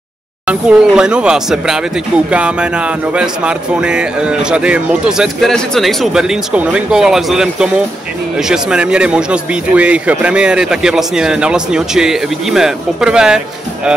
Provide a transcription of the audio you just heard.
Stánku Lenova se právě teď koukáme na nové smartfony řady Moto Z, které sice nejsou berlínskou novinkou, ale vzhledem k tomu, že jsme neměli možnost být u jejich premiéry, tak je vlastně na vlastní oči vidíme poprvé.